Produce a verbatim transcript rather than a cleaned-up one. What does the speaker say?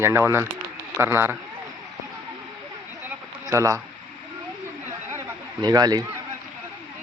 झेंडावंदन करणार. चला, निघाली.